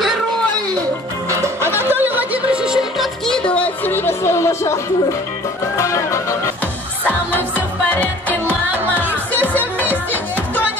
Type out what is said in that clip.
Герои! Анатолий Владимирович еще и подкидывает все время свою вожатую. Со мной все в порядке, мама. И все-все вместе, никто не